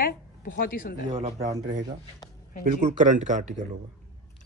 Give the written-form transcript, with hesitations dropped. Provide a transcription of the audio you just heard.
बहुत ही सुंदर। ये वाला ब्रांड रहेगा, बिल्कुल करंट का आर्टिकल होगा।